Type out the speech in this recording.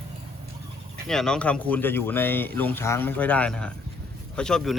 เนี่ยน้องคำคูณจะอยู่ในโรงช้างไม่ค่อยได้นะฮะ เขาชอบอยู่ใน